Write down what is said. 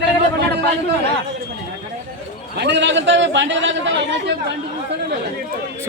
బండికి తగులుతావి, బండికి తగులుతావి, బండి.